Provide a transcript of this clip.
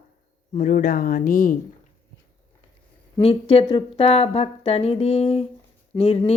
Mridani. నిత్యతృప్త భక్తనిధి.